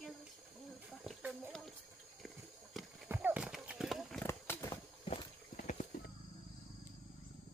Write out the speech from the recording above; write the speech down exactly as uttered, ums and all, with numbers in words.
Đội mũ.